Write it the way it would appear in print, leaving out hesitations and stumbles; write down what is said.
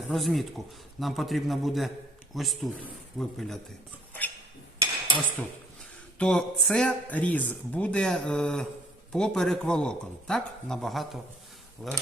Розмітку нам потрібно буде ось тут випиляти. Ось тут. То це різ буде поперек волокон. Так набагато легше.